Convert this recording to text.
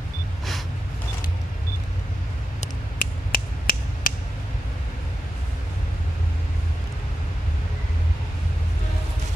(no speech)